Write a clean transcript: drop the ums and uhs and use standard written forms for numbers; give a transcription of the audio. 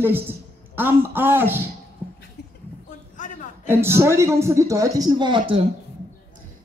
Licht. Am Arsch. Entschuldigung für die deutlichen Worte.